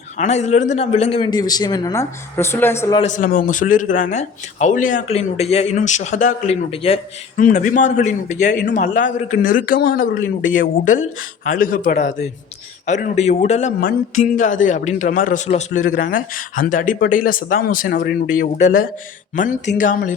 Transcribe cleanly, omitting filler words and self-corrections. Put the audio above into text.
ஆனால் இதிலிருந்து நாம் விளங்க வேண்டிய விஷயம் என்னென்னா, ரசூலுல்லாஹி ஸல்லல்லாஹு அலைஹி வஸல்லம் அவங்க சொல்லியிருக்கிறாங்க, அவுலியாக்களினுடைய இன்னும் ஷுஹதாக்களினுடைய இன்னும் நபிமார்களினுடைய இன்னும் அல்லாஹ்விற்கு நெருக்கமானவர்களினுடைய உடல் அழுகப்படாது, அவரினுடைய உடலை மண் திங்காது அப்படின்ற மாதிரி ரசூலுல்லாஹ் சொல்லியிருக்கிறாங்க. அந்த அடிப்படையில் சதாம் ஹுசேன் அவரினுடைய உடலை மண் திங்காமல்.